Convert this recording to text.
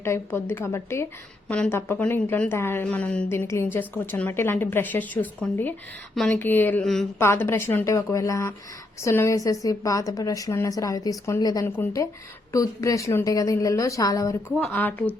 అయిపోద్ది కాబట్టి మనం తప్పకుండా ఇంట్లోనే మనం దీన్ని క్లీన్ చేసుకోవచ్చు అనమాట. ఇలాంటి బ్రషెస్ చూసుకోండి. మనకి పాత బ్రష్లు ఉంటే ఒకవేళ సున్నం వేసేసి పాత బ్రష్లు ఉన్నా సరే అవి తీసుకోండి. లేదనుకుంటే టూత్ బ్రష్లు ఉంటాయి కదా ఇళ్ళల్లో చాలా వరకు, ఆ టూత్